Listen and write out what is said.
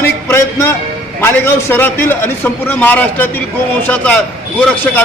प्रयत्न मालेगाव शहरातील आणि संपूर्ण महाराष्ट्रातील गोवंशाचा गोरक्षक.